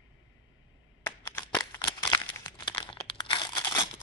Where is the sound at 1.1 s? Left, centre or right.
Centre.